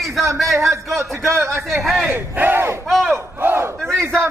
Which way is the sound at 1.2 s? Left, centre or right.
Right.